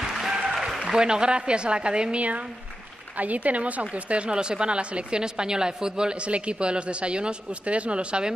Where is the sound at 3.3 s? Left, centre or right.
Right.